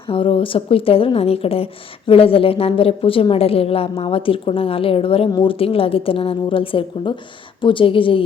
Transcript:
ಅವರು ಸೊಪ್ಪು ಕುಯ್ತಾಯಿದ್ರು, ನಾನು ಈ ಕಡೆ ವೀಳ್ಯದೆಲೆ. ನಾನು ಬೇರೆ ಪೂಜೆ ಮಾಡಿರಲಿಲ್ಲ, ಮಾವ ತೀರ್ಕೊಂಡಾಗ ಆಗಲೇ 2.5-3 ತಿಂಗಳಾಗಿತ್ತೇನೋ ನಾನು ಊರಲ್ಲಿ ಸೇರಿಕೊಂಡು. ಪೂಜೆ ಗೀಜೆ.